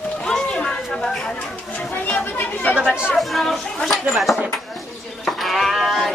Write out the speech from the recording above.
Podoba Ci się? Zobaczcie.